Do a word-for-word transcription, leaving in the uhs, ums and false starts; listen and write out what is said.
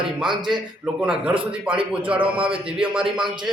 માંગ છે. લોકોના ઘર સુધી પાણી પહોંચાડવામાં આવે તેવી અમારી માંગ છે.